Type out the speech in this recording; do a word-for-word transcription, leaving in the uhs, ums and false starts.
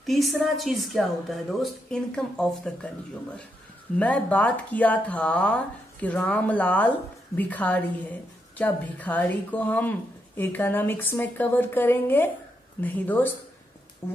तीसरा चीज क्या होता है दोस्त? Income of the consumer. मैं बात किया था कि रामलाल भिखारी है, क्या भिखारी को हम इकोनॉमिक्स में कवर करेंगे? नहीं दोस्त।